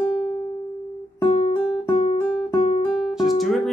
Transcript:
Just do it.